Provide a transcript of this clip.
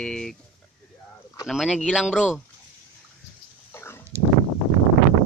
Namanya Gilang, bro.